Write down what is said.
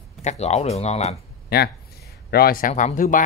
Cắt gỗ đều ngon lành nha. Rồi sản phẩm thứ ba.